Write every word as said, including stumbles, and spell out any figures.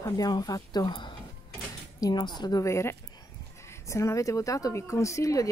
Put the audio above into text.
Abbiamo fatto il nostro dovere. Se non avete votato vi consiglio di